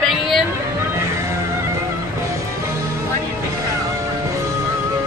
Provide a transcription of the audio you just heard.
Banging in. Why do you take your hat off?